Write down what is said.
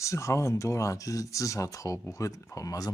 是好很多啦，就是至少头不会跑，马上。